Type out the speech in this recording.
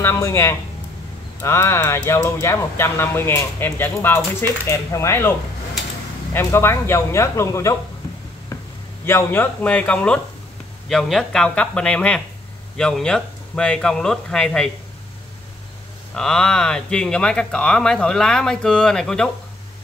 150.000. Đó, giao lưu giá 150.000, em vẫn bao phí ship kèm theo máy luôn. Em có bán dầu nhớt luôn cô chú. Dầu nhớt Mê Công Lút, dầu nhớt cao cấp bên em ha. Dầu nhớt Mê Công Lút 2 thì. Đó, chuyên cho máy cắt cỏ, máy thổi lá, máy cưa này cô chú.